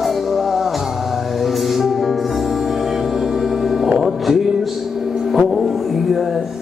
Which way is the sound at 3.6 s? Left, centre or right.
Centre.